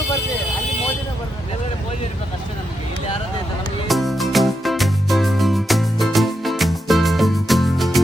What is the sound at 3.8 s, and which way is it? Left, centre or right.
Music, centre.